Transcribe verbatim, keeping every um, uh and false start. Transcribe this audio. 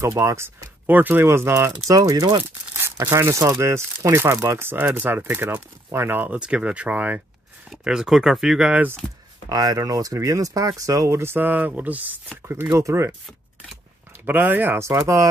Box. Fortunately, it was not. So, you know what? I kind of saw this, twenty-five bucks. I decided to pick it up. Why not? Let's give it a try. There's a code card for you guys. I don't know what's gonna be in this pack, so we'll just uh we'll just quickly go through it. But uh yeah, so I thought.